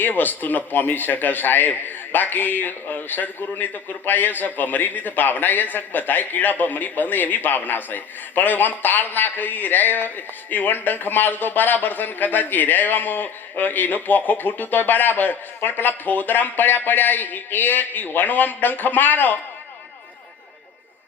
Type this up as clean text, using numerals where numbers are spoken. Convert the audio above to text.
એ વસ્તુને પામી શકે સાહેબ. બાકી સદગુરુની તો કૃપા એ છે, ભમરીની તો ભાવના એ છે કે બધાય કીડા ભમરી બને એવી ભાવના છે. પણ આમ તાળ નાખે એ રે એ વન ડંખ માર તો બરાબર છે ને, કદાચ એ રે આમ એનો પોખો ફૂટું તો બરાબર, પણ પેલા ફોદરામ પડ્યા પડ્યા એ વણ આમ ડંખ મારો.